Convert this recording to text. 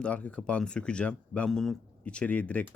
Arka kapağını sökeceğim. Ben bunun içeriye direkt